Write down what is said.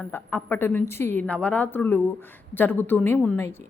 అప్పటి నుంచి నవరాత్రులు జరుగుతూనే ఉన్నాయి.